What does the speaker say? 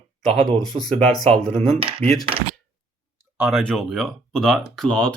Daha doğrusu siber saldırının bir aracı oluyor. Bu da Cloud.